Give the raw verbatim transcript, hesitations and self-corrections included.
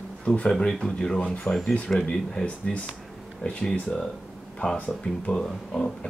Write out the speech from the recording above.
two February two zero one five, this rabbit has this, actually is a pus, a pimple, or.